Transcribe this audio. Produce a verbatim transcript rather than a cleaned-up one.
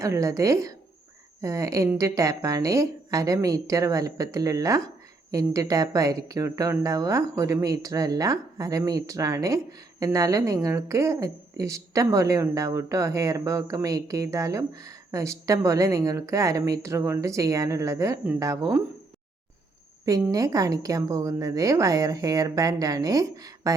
ഉള്ളത് എൻഡ് ടാപ്പാണ്. അര മീറ്റർ വലുപ്പത്തിലുള്ള എൻഡ് ടാപ്പായിരിക്കും കേട്ടോ ഉണ്ടാവുക. ഒരു മീറ്റർ അല്ല, അര മീറ്ററാണ്. എന്നാലും നിങ്ങൾക്ക് ഇഷ്ടം പോലെ ഉണ്ടാവും കേട്ടോ. ഹെയർ ബോ ഒക്കെ മേക്ക് ചെയ്താലും ഇഷ്ടം പോലെ നിങ്ങൾക്ക് അര മീറ്റർ കൊണ്ട് ചെയ്യാനുള്ളത് ഉണ്ടാവും. പിന്നെ കാണിക്കാൻ പോകുന്നത് വയർ ഹെയർ ബാൻഡാണ്.